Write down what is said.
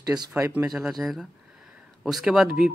Stage 5 में चला जाएगा। उसके बाद